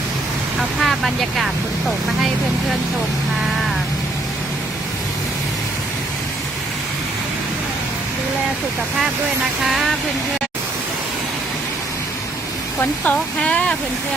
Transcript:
เอาภาพบรรยากาศฝนตกมาให้เพื่อนๆชมค่ะ ดูแลสุขภาพด้วยนะคะเพื่อนๆฝนตกค่ะเพื่อนๆ